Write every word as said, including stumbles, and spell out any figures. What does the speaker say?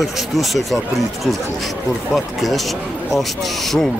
Kështu s'e ka prit kurkush, për fat keq është shumë.